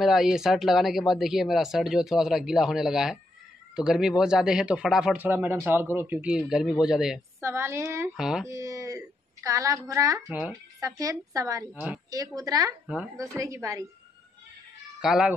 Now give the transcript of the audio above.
मेरा ये शर्ट लगाने के बाद देखिए मेरा शर्ट जो थोड़ा थोड़ा गीला होने लगा है। तो गर्मी बहुत ज़्यादा है, तो फटाफट थोड़ा मैडम सवाल करो क्योंकि गर्मी बहुत ज़्यादा है। सवाल ये है कि काला घोड़ा, हाँ, सफेद सवारी, हाँ, एक उतरा, हाँ, दूसरे की बारी। काला।